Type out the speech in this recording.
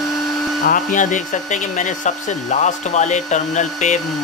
आप यहाँ देख सकते हैं कि मैंने सबसे लास्ट वाले टर्मिनल पे